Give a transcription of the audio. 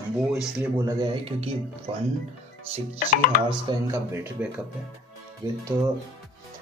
वो इसलिए बोला गया है क्योंकि 160 आवर्स का इनका बैटरी बैकअप है विथ।